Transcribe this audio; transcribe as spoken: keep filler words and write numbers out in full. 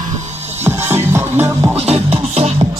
Сегодня будет туса.